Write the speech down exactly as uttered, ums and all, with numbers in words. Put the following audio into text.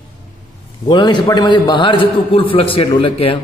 ગોળાની સપાટીમાંથી બહાર જતું કુલ ફ્લક્સ કેટલું? એટલે કે.